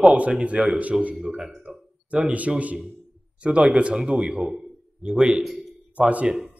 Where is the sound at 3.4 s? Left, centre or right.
Right.